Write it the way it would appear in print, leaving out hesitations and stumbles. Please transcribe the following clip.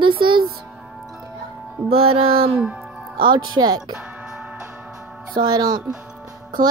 This is, but I'll check so I don't.